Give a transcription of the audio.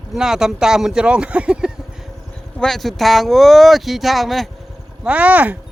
หน้าทำตาเหมือนจะร้องไห้ แวะสุดทางโอ้ยขี่ช้างไหม มา